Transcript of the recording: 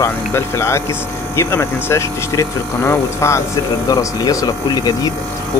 عن البلف العاكس، يبقى ما تنساش تشترك في القناة وتفعل زر الجرس ليصلك كل جديد.